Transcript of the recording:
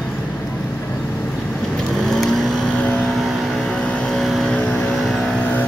(no speech)